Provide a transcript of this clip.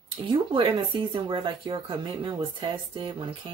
You were in a season where like your commitment was tested when it came